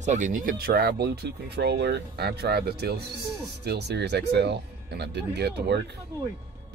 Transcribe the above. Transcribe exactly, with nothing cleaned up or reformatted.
So again, you could try a Bluetooth controller. I tried the Steel, SteelSeries X L and I didn't get it to work.